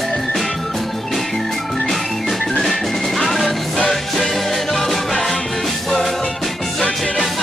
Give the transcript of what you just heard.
I was searching all around this world, searching.